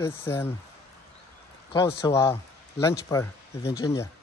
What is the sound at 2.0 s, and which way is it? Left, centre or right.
Speech, centre.